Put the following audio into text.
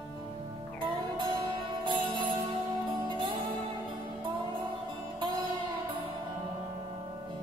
(no speech)